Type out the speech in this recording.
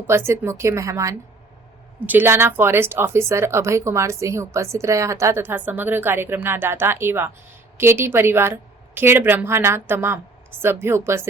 ઉપસ્થિત મુખ્ય મહેમાન જિલ્લાના ફોરેસ્ટ ઓફિસર અભયકુમાર સિંહ ઉપસ્થિત રહ્યા હતા તથા સમગ્ર કાર્યક્રમના દાતા એવા કેટી પરિવાર ખેડ બ્રહ્માના તમામ સભ્યો ઉપસ્થિત.